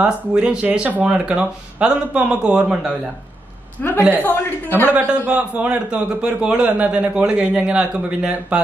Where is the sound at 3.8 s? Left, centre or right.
Left.